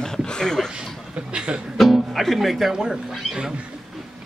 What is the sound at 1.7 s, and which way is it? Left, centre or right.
Speech, centre.